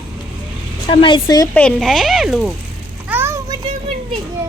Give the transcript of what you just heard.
ทำไมซื้อเป็นแท้ลูก เอ้ามันดูมันบิดเลย